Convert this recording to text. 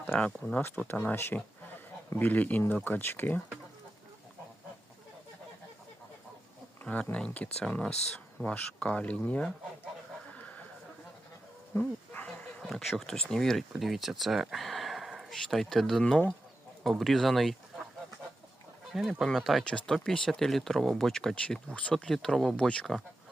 Так, у нас тут наші білі індокачки. Гарненькі, це у нас важка лінія. Ну, якщо хтось не вірить, подивіться, це, считайте, дно обрізаний. Я не пам'ятаю, чи 150-літрова бочка, чи 200-літрова бочка.